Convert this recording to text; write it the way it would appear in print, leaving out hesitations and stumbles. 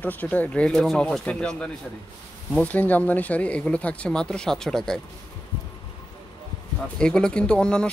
যেটা রেড এবং off white muslin Jamdani sari, এগুলো থাকছে মাত্র 700 টাকায়। এগুলো কিন্তু অন্যান্য।